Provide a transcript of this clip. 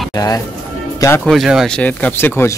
रहा है। क्या खोज रहे हो हर्षित, कब से खोज?